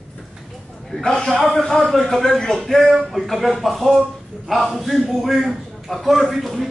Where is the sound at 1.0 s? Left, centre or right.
Centre.